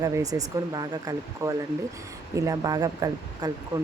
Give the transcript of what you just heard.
వేసేసుకొని బాగా కలుపుకోవాలండి. ఇలా బాగా కలుపుకొని.